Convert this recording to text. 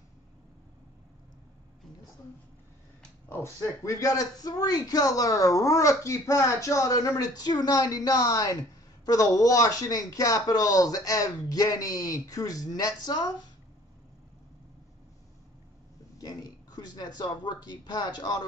Oh, sick. We've got a three-color rookie patch auto number to 299 for the Washington Capitals, Evgeny Kuznetsov. Evgeny Kuznetsov rookie patch auto.